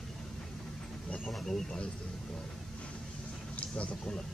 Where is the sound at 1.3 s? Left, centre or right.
Centre.